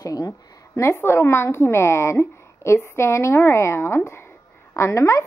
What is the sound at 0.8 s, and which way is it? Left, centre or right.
A woman's voice, left.